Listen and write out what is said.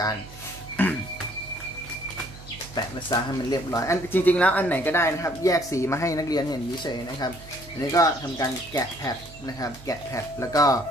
การ แปะมาซะให้มันเรียบร้อยอันจริง ๆ แล้วอันไหนก็ได้นะครับ แยกสีมาให้นักเรียนเห็นเฉยๆนะครับ อันนี้ก็ทำการแกะ pad นะครับ แกะ pad แล้วก็